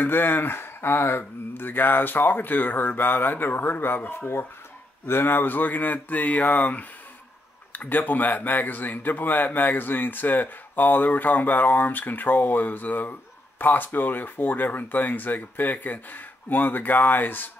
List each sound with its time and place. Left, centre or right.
0.0 s a man's voice: left